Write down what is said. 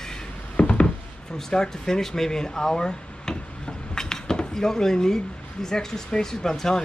From start to finish, maybe an hour. You don't really need these extra spacers, but I'm telling